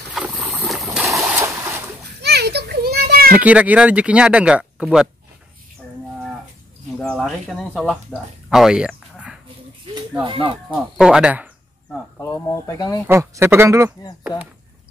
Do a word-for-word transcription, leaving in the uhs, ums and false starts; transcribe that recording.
Nah, itu kena dah. Ini kira-kira rezekinya ada nggak kebuat? Kayaknya nggak lari kan insya Allah ada. Oh iya. No, no, no. Oh ada. Nah, kalau mau pegang nih. Oh, saya pegang dulu. Iya, bisa.